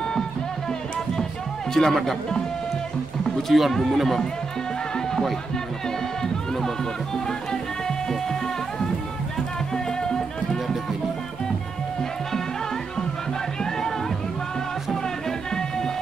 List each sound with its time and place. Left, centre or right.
1.7 s speech: centre
3.4 s speech: centre
10.0 s music: centre